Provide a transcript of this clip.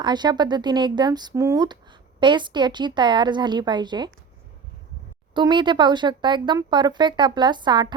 अशा पद्धतीने एकदम स्मूथ पेस्ट याची तयार झाली पाहिजे. तुम्ही इथे पाहू शकता, एकदम परफेक्ट आपला साठा.